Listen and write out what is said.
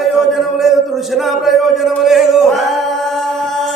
ప్రయోజనం లేదు, తుడిసినా ప్రయోజనం లేదు.